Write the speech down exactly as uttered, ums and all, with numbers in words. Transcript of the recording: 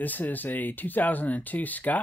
This is a two thousand two Scott.